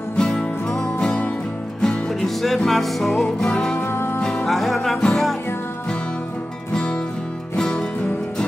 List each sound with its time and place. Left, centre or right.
0.2 s music: centre
1.8 s music: centre
3.8 s music: left
4.5 s music: centre
6.7 s music: centre